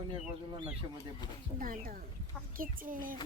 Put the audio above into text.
एक बाजूला नशेमध्ये बुडत चाललेला. दादा. किती.